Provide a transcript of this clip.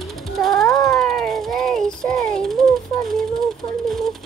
No, they say move for me, move for me, move.